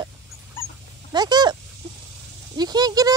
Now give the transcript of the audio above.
Back up. You can't get